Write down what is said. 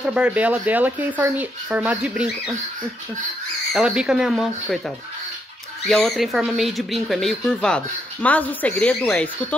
Barbela dela que é em formato de brinco. Ela bica minha mão, coitada. E a outra em forma meio de brinco, é meio curvado. Mas o segredo é, escutou?